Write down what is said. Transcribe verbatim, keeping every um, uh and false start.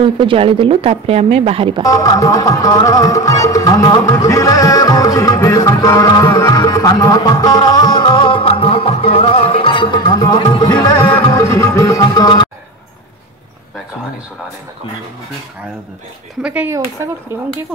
ଏବେ ଜାଳିଦେଲୁ, ତାପରେ ଆମେ ବାହାରିବା। ପାନ ପତର ମନ ବୁଝିଲେ ବୁଝିବେ ଶଙ୍କର, ପାନ ପତର ଲୋ ପାନ ପତର ମନ ବୁଝିଲେ ବୁଝିବେ ଶଙ୍କର। मैं कहानी सुनाने में कमजोर। ତମେ କାହିଁକି ଓଷା କରୁଥିଲ? କିଏ?